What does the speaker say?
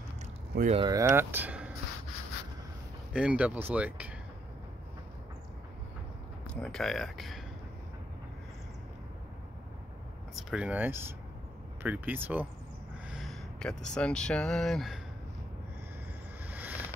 We are in Devil's Lake in a kayak. It's pretty nice, pretty peaceful. Got the sunshine.